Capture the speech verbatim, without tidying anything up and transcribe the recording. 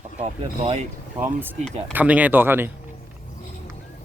ประกอบเรียบร้อยพร้อมที่จะ ทำยังไงต่อครับนี่